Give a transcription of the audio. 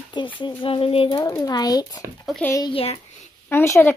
This is a little light. Okay, yeah. I'm gonna show the.